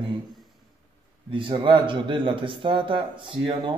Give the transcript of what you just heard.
Di serraggio della testata siano